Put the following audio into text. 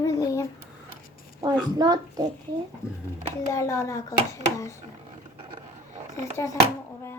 Bileyim. Başlat dedi. Pillerle alakalı şeyler söylüyor. Sen istersen oraya.